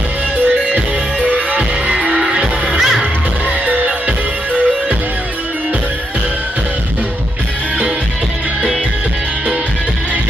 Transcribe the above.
(no speech)